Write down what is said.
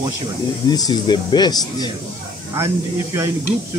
This is the best. Yes. And if you are in groups,